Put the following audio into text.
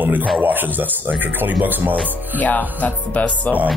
Unlimited car washes. That's an extra $20 a month. Yeah, that's the best. Oh my